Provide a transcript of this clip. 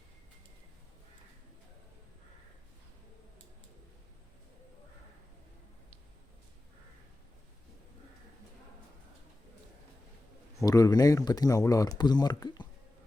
ஒரு ஒரு விநாயகரும் பார்த்திங்கன்னா அவ்வளோ அற்புதமாக இருக்குது.